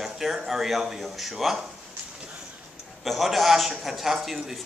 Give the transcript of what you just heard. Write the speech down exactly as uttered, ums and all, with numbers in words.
אריאל ויהושע. בהודעה שכתבתי.